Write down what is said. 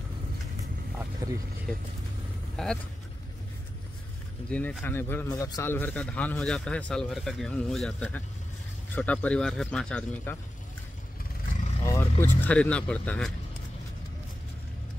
आखिरी खेत है। जीने खाने भर, मतलब साल भर का धान हो जाता है, साल भर का गेहूं हो जाता है। छोटा परिवार है 5 आदमी का, और कुछ खरीदना पड़ता है।